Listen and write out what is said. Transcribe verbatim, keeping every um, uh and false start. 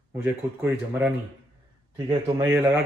मुझे खुद को ही जम रहा नहीं, ठीक है। तो मैं ये लगा।